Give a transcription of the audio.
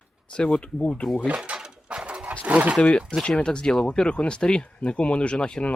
Це от був другий. Спросите ви, зачем я так зробив? Во-первых, вони старі, нікому вони вже нахер не.